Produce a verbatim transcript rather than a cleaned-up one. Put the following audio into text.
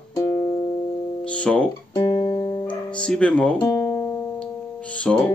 Sol, Si bemol, Sol.